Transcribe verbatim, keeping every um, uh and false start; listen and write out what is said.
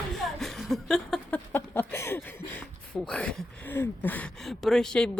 Фух. Прощай.